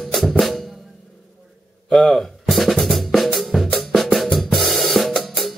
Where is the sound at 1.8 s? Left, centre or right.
Left.